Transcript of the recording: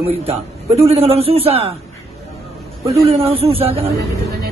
Pemerintah peduli dengan orang susah. Peduli dengan orang susah, jangan.